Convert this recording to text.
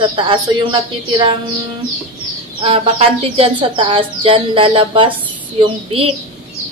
Sa taas. So, yung natitirang bakante dyan sa taas, dyan lalabas yung beak.